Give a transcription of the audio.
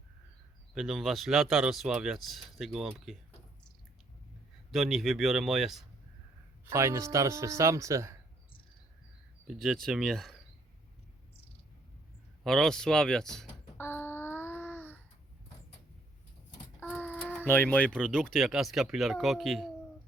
Będą was lata rozsławiać te gołąbki. Do nich wybiorę moje fajne starsze samce. Będziecie mnie rozsławiać. No i moje produkty jak Aska Pilarkoki.